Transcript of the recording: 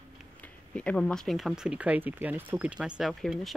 I think everyone must think I'm pretty crazy, to be honest, talking to myself here in the shop.